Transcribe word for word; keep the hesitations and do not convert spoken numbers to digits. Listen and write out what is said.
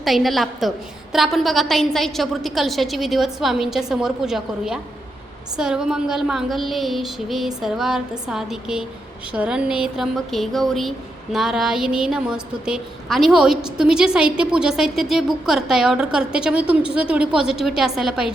ताईंना लाभतं. तर आपण बघा, ताईंचा इच्छापूर्ती कलशाची विधिवत स्वामींच्या समोर पूजा करूया. सर्व मंगल मांगल्ये शिवे सर्वार्थ साधिके शरण्ये त्र्यंबके गौरी नारायणी नमस्तुते. आणि हो, तुम्ही जे साहित्य, पूजा साहित्य जे बुक करताय, ऑर्डर करताय, त्याच्यामध्ये तुमचीसुद्धा तेवढी पॉझिटिव्हिटी असायला पाहिजे.